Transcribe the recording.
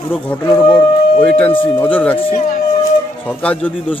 পুরো ঘটনার উপর wait and C, নজর রাখছি। সরকার যদি দোষী